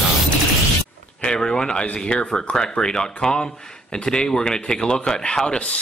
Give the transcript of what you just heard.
Hey everyone, Isaac here for crackberry.com, and today we're going to take a look at how to